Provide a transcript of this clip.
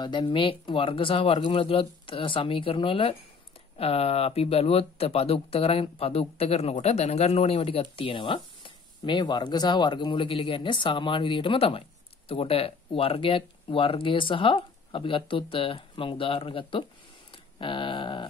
දැන් මේ වර්ග සහ වර්ගමූල ඇතුළත් සමීකරණවල අපි බැලුවොත් පද උක්ත කරනකොට දැනගන්න ඕනේ ඒවා ටිකක් තියෙනවා. මේ වර්ග සහ වර්ගමූල කියලා කියන්නේ සාමාන්‍ය විදිහටම තමයි. එතකොට වර්ගය සහ අපි ගත්තොත් මම උදාහරණ ගත්තොත්.